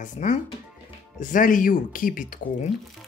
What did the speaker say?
Залью кипятком.